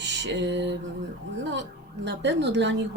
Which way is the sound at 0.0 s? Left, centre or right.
Right.